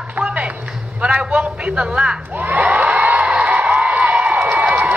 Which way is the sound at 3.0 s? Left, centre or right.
Right.